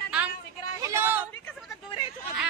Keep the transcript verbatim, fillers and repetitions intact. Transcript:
Um, hello. Kasi matagdumiretso ka.